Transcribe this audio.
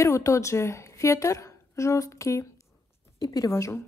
Беру тот же фетр жесткий и перевожу.